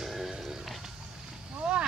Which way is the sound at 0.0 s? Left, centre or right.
Centre.